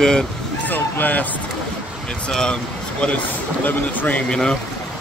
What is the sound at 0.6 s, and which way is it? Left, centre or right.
Speech, left.